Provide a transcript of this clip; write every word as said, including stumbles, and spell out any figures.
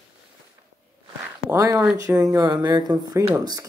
Why aren't you in your American Freedom skin?